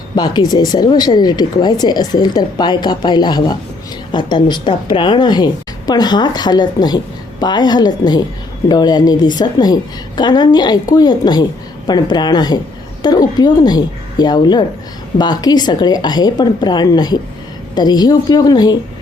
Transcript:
बाकीचे सर्व शरीर टिकवायचे असेल तर पाय कापायला हवा. आता नुसता प्राण आहे, पण हात हलत नाही, पाय हलत नाही, डोळ्यांनी दिसत नाही, कानांनी ऐकू येत नाही, पण प्राण आहे तर उपयोग नाही. या उलट बाकी सगळे आहे पण प्राण नाही, तरीही उपयोग नाही.